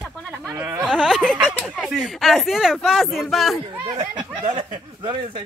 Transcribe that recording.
Pone la mano. Sí. Así de fácil, va. Dale, dale.